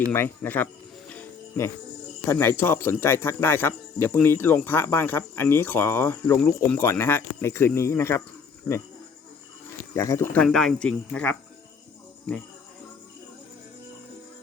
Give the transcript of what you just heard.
ริงไหมนะครับ เนี่ยท่านไหนชอบสนใจทักได้ครับ เดี๋ยวพรุ่งนี้ลงพระบ้างครับ อันนี้ขอลงลูกอมก่อนนะฮะในคืนนี้นะครับเนี่ยอยากให้ทุกท่านได้จริงๆนะครับ นี่